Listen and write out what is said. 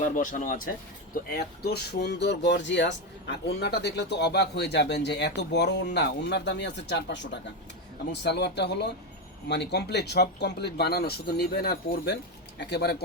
বসানো আছে। তো এত সুন্দর গর্জিয়াস, আর ওড়নাটা দেখলে তো অবাক হয়ে যাবেন যে এত বড় ওড়না, ওড়নার দামই আছে 400-500 টাকা। এবং সালোয়ারটা হলো মানে কমপ্লিট, সব কমপ্লিট বানানো, শুধু নেবেন আর পরবেন, একেবারে।